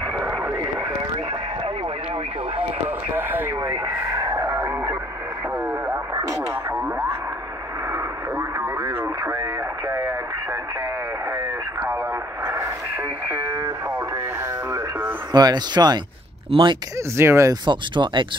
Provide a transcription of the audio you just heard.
It varies. Anyway, there we go. Thanks a lot, Jeff. Anyway, and 3 JXG, here's Colin, CQ40 and listening. Alright, let's try. Mike 0 Foxtrot X.